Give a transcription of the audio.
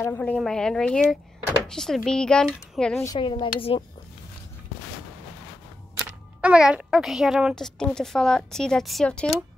I'm holding in my hand right here. It's just a BB gun. Here, let me show you the magazine. Oh my god. Okay, I don't want this thing to fall out. See, that's CO2.